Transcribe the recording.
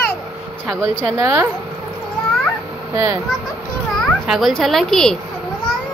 ছাগল ছানা। হ্যাঁ, ছাগল ছানা কি?